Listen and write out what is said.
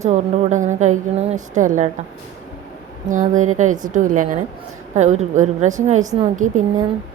ചോറിന്റെ കൂടെ അങ്ങനെ കഴിക്കണത് ഇഷ്ടമല്ല കേട്ടോ. ഞാൻ ഇതുവരെ കഴിച്ചിട്ടുമില്ല അങ്ങനെ. ഒരു പ്രാവശ്യം കഴിച്ച് നോക്കി, പിന്നെ.